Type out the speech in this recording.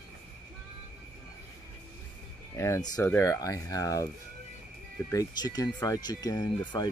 And so there I have the baked chicken, fried chicken, the fried